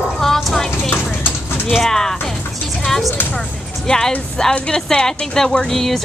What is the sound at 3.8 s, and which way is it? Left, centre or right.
Speech, centre.